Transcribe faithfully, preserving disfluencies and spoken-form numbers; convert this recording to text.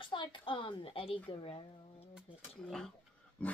Looks like um Eddie Guerrero a little bit to me.